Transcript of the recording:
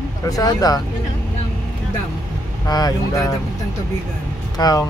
Kalsada. Dam. Ah, yung dam. Dadapit ng tubigan. Ah, oo.